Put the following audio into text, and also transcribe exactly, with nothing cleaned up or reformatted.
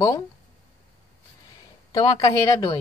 Bom? Então, a carreira dois.